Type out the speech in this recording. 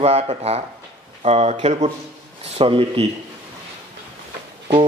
तथा खेलकुद समितिको।